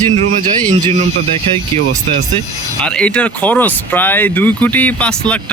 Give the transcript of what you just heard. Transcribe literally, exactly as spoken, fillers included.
Engine রুমে যাই, engine রুমটা দেখাই কি অবস্থায় আছে। আর এটার খরচ প্রায় দুই কোটি পাঁচ লাখ।